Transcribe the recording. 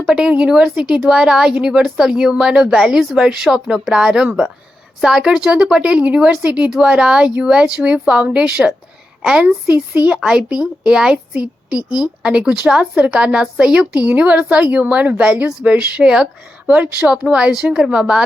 Patel university દ્વારા universal human values વર્કશોપનો પ્રારંભ. Sankalchand Patel university દ્વારા યુએચવી ફાઉન્ડેશન, એનસીસીઆઈપી, એઆઈસીટીઈ અને ગુજરાત સરકારના સહયોગથી universal human values વિષયક વર્કશોપનું આયોજન કરવામાં.